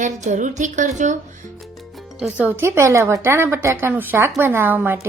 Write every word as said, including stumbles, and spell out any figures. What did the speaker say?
જરૂરથી કરજો. તો સૌથી પહેલાં વટાણા બટાકાનું શાક બનાવવા માટે.